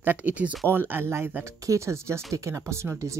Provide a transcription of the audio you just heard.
That it is all a lie, that Kate has just taken a personal decision.